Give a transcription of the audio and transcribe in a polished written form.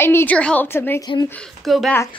I need your help to make him go back.